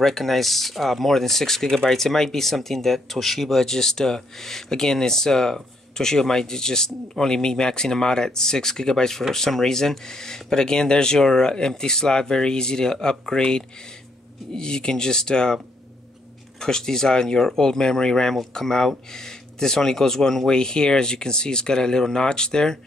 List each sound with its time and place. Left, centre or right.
0.0 s speech: centre
20.5 s speech: centre